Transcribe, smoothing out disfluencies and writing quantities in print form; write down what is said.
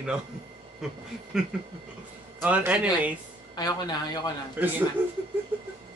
No. Oh, anyways. Ayoko na, ayoko na. Sige na.